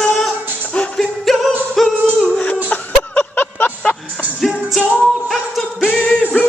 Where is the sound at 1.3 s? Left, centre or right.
Centre.